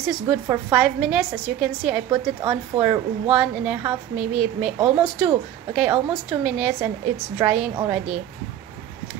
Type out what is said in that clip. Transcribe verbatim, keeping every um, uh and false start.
This is good for five minutes. As you can see, I put it on for one and a half, maybe it may almost two. Okay, almost two minutes, and it's drying already.